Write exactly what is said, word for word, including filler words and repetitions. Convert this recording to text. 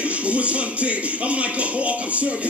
Who was hunting? I'm like a hawk, I'm circling.